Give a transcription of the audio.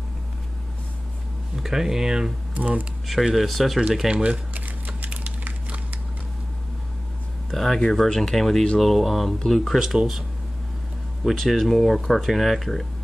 Okay, and I'm going to show you the accessories they came with. The iGear version came with these little blue crystals, which is more cartoon accurate.